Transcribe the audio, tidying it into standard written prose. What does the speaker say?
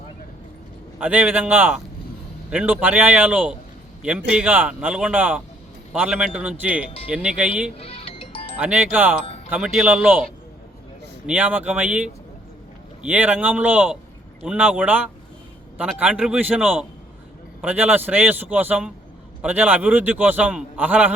అదేవిధంగా రెండు పర్యాయాలు ఎంపీగా నల్గొండ పార్లమెంటు నుంచి ఎన్నికయ్యి అనేక కమిటీలలో నియామకమయ్యి ఏ రంగంలో ఉన్నా కూడా తన కాంట్రిబ్యూషను ప్రజల శ్రేయస్సు కోసం, ప్రజల అభివృద్ధి కోసం అహరహ.